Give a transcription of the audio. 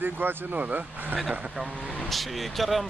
Dincoace nu, da? Păi da, cam, și chiar am